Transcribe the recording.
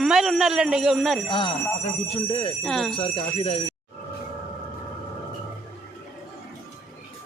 అమ్మాయిలు ఉన్నారులేండి, ఇక ఉన్నారు. అక్కడ కూర్చుంటే కొంచెం ఒకసారి కాఫీ తాగి.